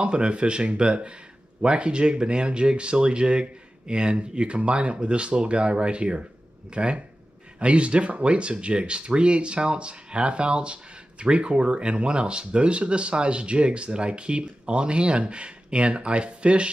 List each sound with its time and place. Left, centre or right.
0.0 s speech: right